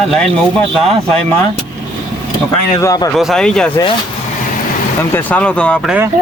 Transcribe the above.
લાઈનમાં ઊભા હતા સાઈમાં, તો કાંઈ નહીં, તો આપણા ઢોસા આવી ગયા છે. એમ કે ચાલો તો આપણે.